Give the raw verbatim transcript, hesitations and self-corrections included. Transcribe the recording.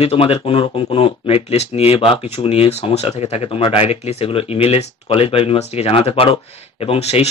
যদি তোমাদের কোনো রকম কোনো মেরিট লিস্ট নিয়ে বা কিছু নিয়ে সমস্যা থেকে থাকে, তোমরা ডাইরেক্টলি সেগুলো ইমেলে কলেজ বা ইউনিভার্সিটিকে জানাতে পারো এবং সেই।